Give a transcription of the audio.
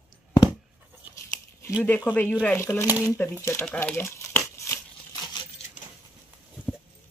You देखो भाई, you red colour, you इन तभी चटक आ गया।